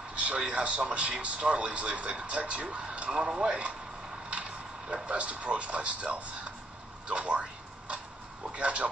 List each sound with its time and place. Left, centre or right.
0.2 s a man's voice: right
4.8 s a man's voice: right
8.5 s a man's voice: right